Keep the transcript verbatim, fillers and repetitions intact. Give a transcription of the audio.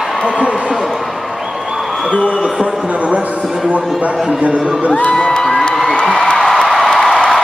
Okay, so everyone in the front can have a rest and everyone in the back can get a little bit of sweat and a little bit of heat.